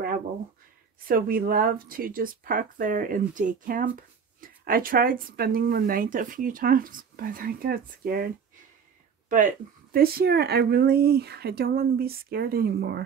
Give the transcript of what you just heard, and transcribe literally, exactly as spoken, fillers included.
Gravel. So we love to just park there and day camp. I tried spending the night a few times, but I got scared. But this year, I really, I don't want to be scared anymore.